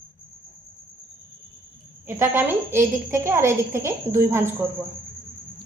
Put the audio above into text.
এটাকে আমি এই দিক থেকে আর এই দিক থেকে দুই ভাঁজ করব।